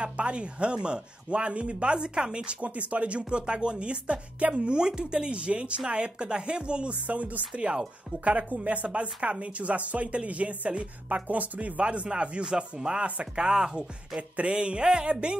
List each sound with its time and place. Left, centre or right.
0.0 s speech: right
7.1 s a woman's voice: right
11.2 s a woman's voice: right
13.5 s speech: centre
14.3 s a woman's voice: right